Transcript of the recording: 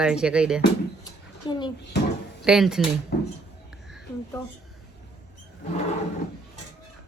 છે, કહી દે. 10thની. તો.